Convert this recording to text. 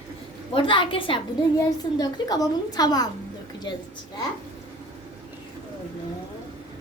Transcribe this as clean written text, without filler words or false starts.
Bu arada arkadaşlar, bunun yarısını döktük ama bunun tamamını dökeceğiz içine. Şöyle.